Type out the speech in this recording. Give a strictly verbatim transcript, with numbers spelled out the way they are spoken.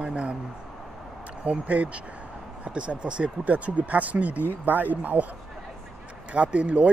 Meiner Homepage hat es einfach sehr gut dazu gepasst. Und die Idee war eben auch, gerade den Leuten,